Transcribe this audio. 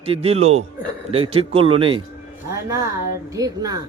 দিল, এটা ঠিক করলো নি? হ্যাঁ, না, ঠিক না।